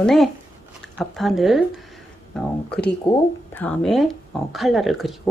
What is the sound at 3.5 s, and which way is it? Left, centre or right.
Speech, centre.